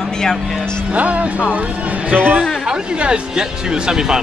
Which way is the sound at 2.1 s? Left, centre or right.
Right.